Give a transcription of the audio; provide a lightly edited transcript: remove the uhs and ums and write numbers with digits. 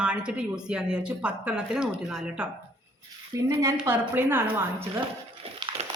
കാണിച്ചിട്ട് യൂസ് ചെയ്യാമെന്ന് വിചാരിച്ചു. 10 എണ്ണത്തിന് 104 കേട്ടോ. പിന്നെ ഞാൻ പർപ്പിളിൽ നിന്നാണ് വാങ്ങിച്ചത്.